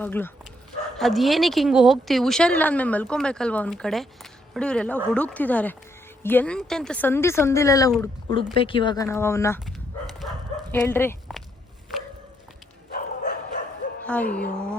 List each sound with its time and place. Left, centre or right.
0.0 s speech: centre
10.2 s dog: centre
12.9 s bow-wow: left
14.0 s speech: centre